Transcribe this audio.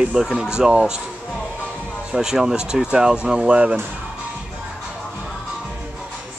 Looking exhaust, especially on this 2011.